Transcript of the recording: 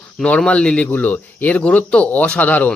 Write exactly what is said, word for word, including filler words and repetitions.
Normal লিলিগুলো। এর growth তো অসাধারণ।